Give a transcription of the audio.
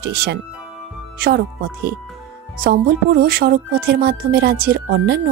Station. সড়কপথে সম্বলপুরও সড়কপথের মাধ্যমে রাজ্যের অন্যান্য